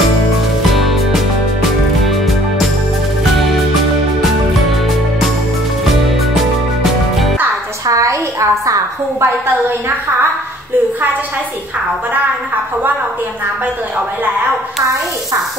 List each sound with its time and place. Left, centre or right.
0.7 s music: centre
7.8 s a sound: right
9.2 s a woman's voice: right